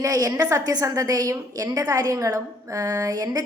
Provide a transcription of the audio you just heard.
എന്റെ സത്യസന്ധതയും എന്റെ കാര്യങ്ങളും എന്റെ.